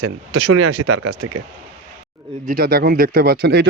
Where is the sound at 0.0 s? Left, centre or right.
Right.